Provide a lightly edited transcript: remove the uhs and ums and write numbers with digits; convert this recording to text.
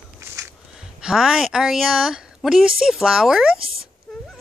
Hi, Aria. What do you see? Flowers?